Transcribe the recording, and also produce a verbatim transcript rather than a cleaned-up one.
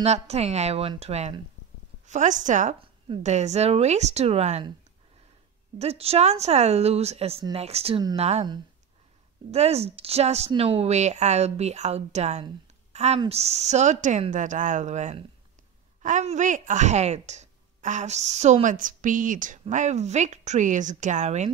Nothing I won't win. First up, there's a race to run. The chance I'll lose is next to none. There's just no way I'll be outdone. I'm certain that I'll win. I'm way ahead. I have so much speed. My victory is guaranteed.